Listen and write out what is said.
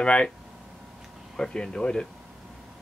Right? Or if you enjoyed it.